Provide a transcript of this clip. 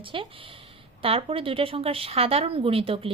তারপরে দুইটা সংখ্যার সাধারণ গুণিতক।